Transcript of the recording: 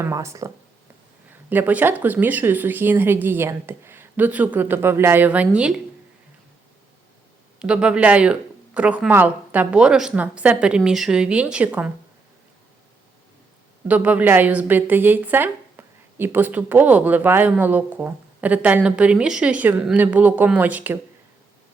Масло. Для початку змішую сухі інгредієнти. До цукру додаю ваніль, додаю крохмал та борошно, все перемішую вінчиком, додаю збите яйце і поступово вливаю молоко. Ретельно перемішую, щоб не було комочків.